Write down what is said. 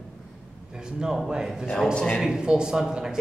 There's no way. It's supposed to be full sun for the next.